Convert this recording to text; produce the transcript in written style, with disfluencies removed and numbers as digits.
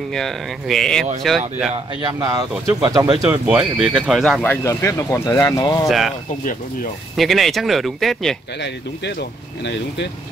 Ghé em chơi. Thì dạ. Anh em là tổ chức vào trong đấy chơi buổi, vì cái thời gian của anh giờ Tết nó còn thời gian nó Dạ. Công việc nó nhiều. Nhưng cái này chắc nở đúng Tết nhỉ? Cái này thì đúng Tết rồi, cái này đúng Tết.